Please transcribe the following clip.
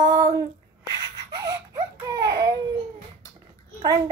Kalian.